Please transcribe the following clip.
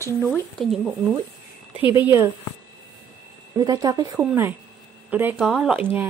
Trên núi, trên những ngọn núi. Thì bây giờ người ta cho cái khung này, ở đây có loại nhà.